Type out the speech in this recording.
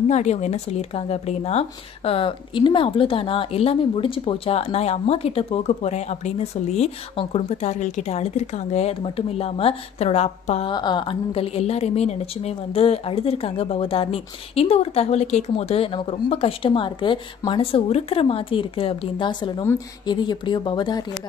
முன்னாடி அவங்க என்ன சொல்லியிருக்காங்க அப்படின்னா, இன்னுமே அவ்வளோதானா, எல்லாமே முடிஞ்சு போச்சா, நான் என் அம்மா கிட்ட போக போகிறேன் அப்படின்னு சொல்லி அவங்க குடும்பத்தார்கள் கிட்ட அழுதுருக்காங்க. அது மட்டும் இல்லாமல் தன்னோட அப்பா, அண்ணன்கள் எல்லாரையுமே நினச்சுமே வந்து அழுதுருக்காங்க பவதாரிணி. இந்த ஒரு தகவலை கேட்கும் போது நமக்கு ரொம்ப கஷ்டமாக இருக்குது, மனசை உருக்குற மாதிரி இருக்குது அப்படின்னு தான் சொல்லணும். எது எப்படியோ பவதாரணியோட